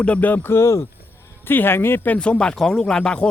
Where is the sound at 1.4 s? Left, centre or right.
Left.